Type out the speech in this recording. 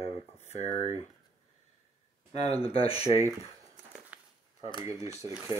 I have a Clefairy. Not in the best shape. Probably give these to the kids.